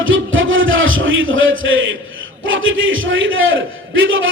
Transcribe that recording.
যুদ্ধ করে যারা শহীদ হয়েছে, প্রতিটি শহীদের বিধবা।